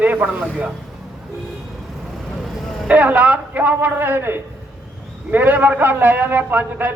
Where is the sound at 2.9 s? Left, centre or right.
Right.